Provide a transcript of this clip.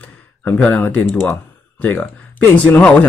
很漂亮的电镀啊。这个变形的话，我想。